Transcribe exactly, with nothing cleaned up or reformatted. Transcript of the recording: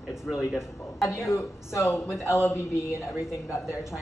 It's really difficult. Have you, so with L O B B and everything that they're trying